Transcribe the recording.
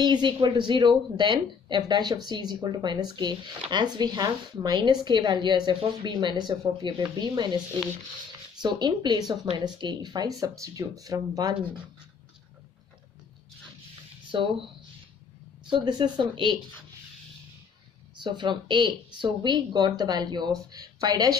Is equal to 0, then f dash of c is equal to minus k, as we have minus k value as f of b minus f of a by b minus a. So in place of minus k, if I substitute from 1, so this is some a. So from a, so we got the value of phi dash.